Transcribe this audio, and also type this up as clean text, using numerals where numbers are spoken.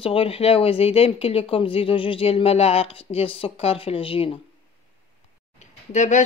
تبغوا الحلاوة زايدة يمكن لكم تزيدوا جوج ديال الملاعق ديال السكر في العجينة. دابا.